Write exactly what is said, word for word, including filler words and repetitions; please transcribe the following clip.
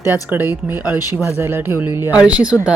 त्याच कढईत मी अळशी भाजायला ठेवलेली आहे. अळशी सुद्धा.